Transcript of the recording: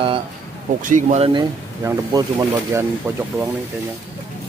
Poksi kemarin nih, yang dempul cuman bagian pojok doang nih kayaknya.